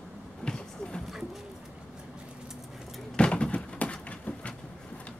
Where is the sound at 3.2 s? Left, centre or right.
Left.